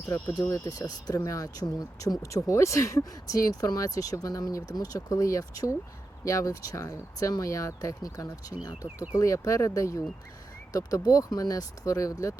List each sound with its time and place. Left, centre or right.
0.5 s speech: left
1.1 s speech: left